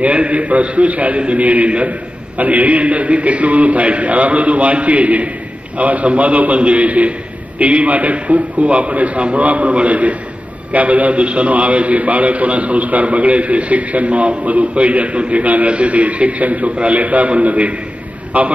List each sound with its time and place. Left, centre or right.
0.0 s a man's voice: right
15.4 s a man's voice: right
15.7 s a man's voice: right
18.3 s a man's voice: right